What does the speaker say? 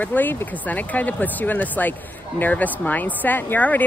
Because then it kind of puts you in this like nervous mindset. You're already